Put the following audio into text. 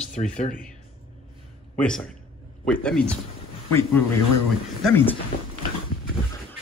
3:30. Wait a second. Wait, that means, wait. That means.